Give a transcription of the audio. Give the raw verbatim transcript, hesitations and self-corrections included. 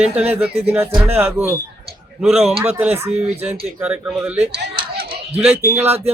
ಎಂಟನೇ ದತ್ತಿ ದಿನಾಚರಣೆ ಹಾಗೂ ನೂರ ಒಂಬತ್ತನೇ ಸಿ ವಿ ಜಯಂತಿ ಕಾರ್ಯಕ್ರಮದಲ್ಲಿ ಜುಲೈ ತಿಂಗಳಾದ್ಯಂತ.